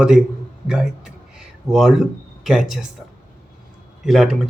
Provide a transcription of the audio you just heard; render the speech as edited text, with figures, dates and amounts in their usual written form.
దేవుడు, గాయత్రి వాళ్ళు క్యాచ్ చేస్తారు. ఇలాంటి మంచి.